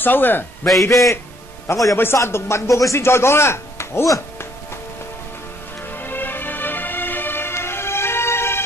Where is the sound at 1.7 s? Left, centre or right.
Left.